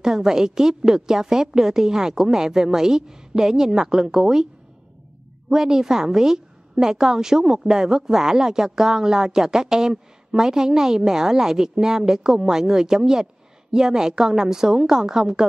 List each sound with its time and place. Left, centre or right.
0.0 s a woman's voice: centre
5.5 s a woman's voice: centre